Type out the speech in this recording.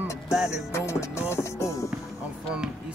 About it going off. Oh, I'm from East.